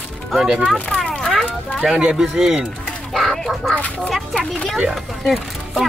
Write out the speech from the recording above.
Jangan dihabisin. Jangan dihabisin. Siap, Cabibil. Iya.